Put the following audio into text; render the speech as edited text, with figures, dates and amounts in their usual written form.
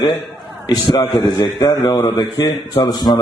İştirak edecekler ve oradaki çalışmalar.